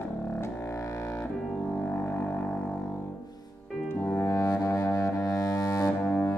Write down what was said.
(no speech)